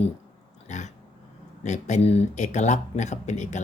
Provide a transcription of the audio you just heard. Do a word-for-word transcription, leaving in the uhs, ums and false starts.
นะ เนี่ยเป็นเอกลักษณ์นะครับเป็นเอก